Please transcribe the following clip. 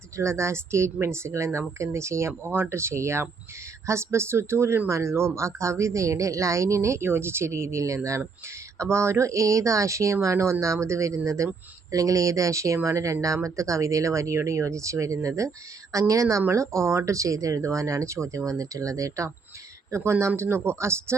കൊടുത്തിട്ടുള്ളത് ആ സ്റ്റേറ്റ്മെൻറ്റ്സുകളെ നമുക്ക് എന്ത് ചെയ്യാം? ഓർഡർ ചെയ്യാം. ഹസ്ബ സുത്തൂരിൽ മൻലൂം, ആ കവിതയുടെ ലൈനിന് യോജിച്ച രീതിയിൽ നിന്നാണ്. അപ്പോൾ ഓരോ ഏത് ആശയമാണ് ഒന്നാമത് വരുന്നത്, അല്ലെങ്കിൽ ഏത് ആശയമാണ് രണ്ടാമത്തെ കവിതയിലെ വരിയോട് യോജിച്ച് വരുന്നത്, അങ്ങനെ നമ്മൾ ഓർഡർ ചെയ്ത് എഴുതുവാനാണ് ചോദ്യം വന്നിട്ടുള്ളത് കേട്ടോ. നമുക്ക് ഒന്നാമത്തെ നോക്കൂ. അസ്ത.